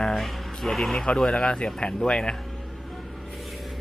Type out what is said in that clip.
เคลียร์ดินให้เขาด้วยแล้วก็เสียบแผ่นด้วยนะ